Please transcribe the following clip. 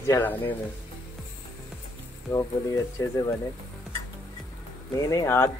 जलाने में। होपफुली अच्छे से बने। नहीं, आग।